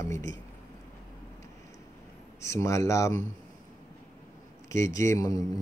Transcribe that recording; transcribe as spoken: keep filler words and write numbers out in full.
Hamidi. Semalam K J.